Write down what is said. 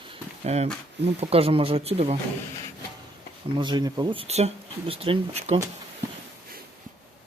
Ну, покажу, може, отсюда вам. А може, і не получится. Быстренько.